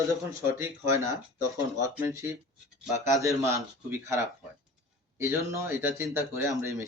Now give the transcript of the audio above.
যখন সঠিক হয় না তখন ওয়ার্কম্যানশিপ বা কাজের মান খুবই খারাপ হয়। এজন্য এটা চিন্তা করে আমরা এই।